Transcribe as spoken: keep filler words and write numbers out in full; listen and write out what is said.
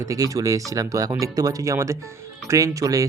থেকেই চলে এসেছিলাম। তো এখন দেখতে পাচ্ছ যে আমাদের ট্রেন চলে।